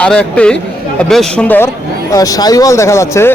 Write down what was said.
আর একটি বেশ সুন্দর সাইওয়াল দেখা যাচ্ছে।